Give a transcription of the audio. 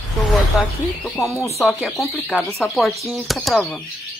Deixa eu voltar aqui. Tô com a mão só aqui, é complicado. Essa portinha fica travando.